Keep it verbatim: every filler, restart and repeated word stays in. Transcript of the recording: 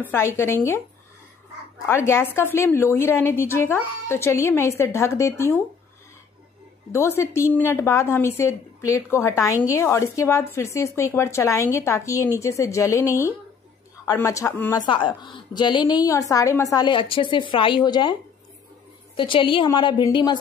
Fry करेंगे और gas का फ्लेम लो ही रहने दीजिएगा। तो चलिए मैं इसे ढक देती हूँ। दो से तीन मिनट बाद हम इसे प्लेट को हटाएंगे और इसके बाद फिर से इसको एक बार चलाएंगे ताकि ये नीचे से जले नहीं और मछा मसा जले नहीं और सारे मसाले अच्छे से फ्राई हो जाए। तो चलिए हमारा भिंडी मसाला।